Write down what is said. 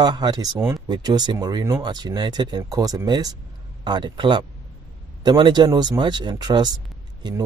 Had his own with Jose Mourinho at United and caused a mess at the club. The manager knows much and trusts he knows.